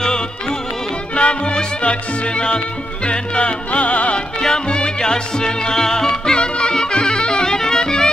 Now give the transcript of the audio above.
Κούκλα μου στα ξένα, κλαίν τα μάτια μου για σένα.